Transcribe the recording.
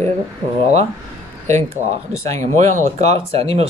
Voilà. En klaar. Dus ze hangen mooi aan elkaar. Het zijn niet meer